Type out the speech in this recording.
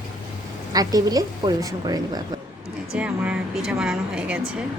আর টেবিলে পরিবেশন করে নেবো একবার। এই যে আমার পিঠা বানানো হয়ে গেছে।